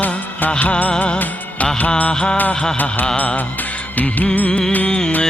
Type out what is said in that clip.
আহা আহা হা হা হা।